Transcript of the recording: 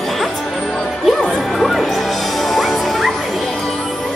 That? Yes, of course. What's happening?